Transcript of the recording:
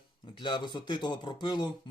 Для висоти того пропилу.